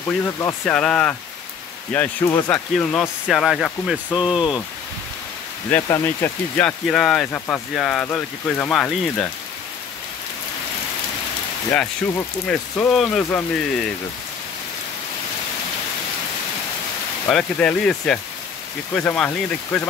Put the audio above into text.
Bonita do nosso Ceará. E as chuvas aqui no nosso Ceará já começou. Diretamente aqui de Aquiraz, rapaziada. Olha que coisa mais linda. E a chuva começou, meus amigos. Olha que delícia. Que coisa mais linda, que coisa